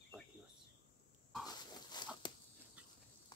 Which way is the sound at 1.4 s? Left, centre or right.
Centre.